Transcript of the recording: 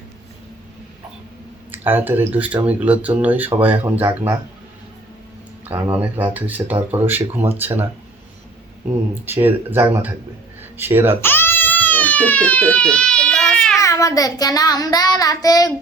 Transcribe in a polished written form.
আয়াতের এই দুষ্টামিগুলোর জন্যই সবাই এখন জাগনা, কারণ অনেক রাত হয়েছে, তারপরেও সে ঘুমাচ্ছে না। সে জাগনা থাকবে, সে রাত। লস হয় আমাদের, কেন আমরা রাতে।